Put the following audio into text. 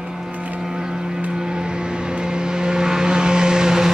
(no speech)